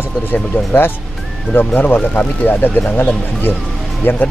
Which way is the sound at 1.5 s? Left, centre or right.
Left.